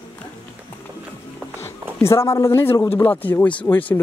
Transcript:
इशारा मारने नहीं लोग बुलाती है वही।